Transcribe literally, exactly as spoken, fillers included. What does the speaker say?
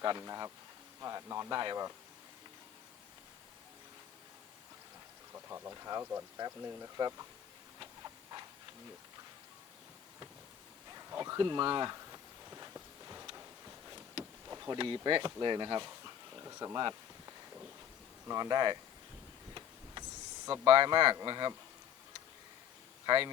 กันนะครับ ว่านอนได้เปล่า ขอถอดรองเท้าก่อนแป๊บนึงนะครับ นี่ เอาขึ้นมา พอดีเป๊ะเลยนะครับ สามารถ นอนได้ สบายมากนะครับ ใคร